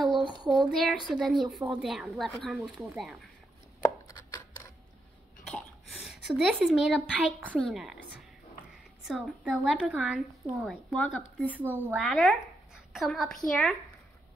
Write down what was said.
A little hole there, so then he'll fall down. The leprechaun will fall down. Okay, so this is made of pipe cleaners. So the leprechaun will like walk up this little ladder, come up here.